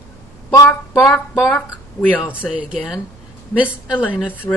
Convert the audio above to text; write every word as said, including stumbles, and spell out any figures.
Bark, bark, bark, we all say again. Miss Elena throws.